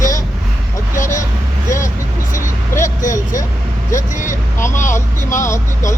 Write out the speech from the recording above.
અત્યારે જે પીક્યુસી ક્રેક થયેલ છે, જેથી આમાં હલકીમાં.